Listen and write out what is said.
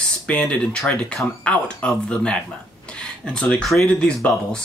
Expanded and tried to come out of the magma. And so they created these bubbles.